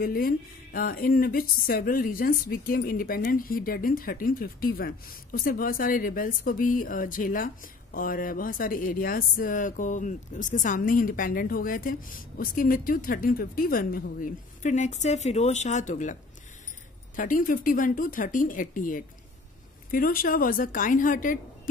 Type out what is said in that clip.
Rebellion in which several regions became independent. He dead in 1351. उसने बहुत सारे rebels को भी झेला और बहुत सारे एरियाज को उसके सामने ही इंडिपेंडेंट हो गए थे। उसकी मृत्यु 1351 में हो गई। फिर नेक्स्ट है Firoz Shah Tughlaq, 1351 to 1388। Firoz Shah was a kind hearted,